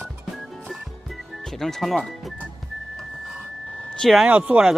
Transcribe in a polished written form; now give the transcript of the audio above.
切成长段。既然要做呢，